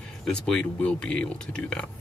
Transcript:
This blade will be able to do that.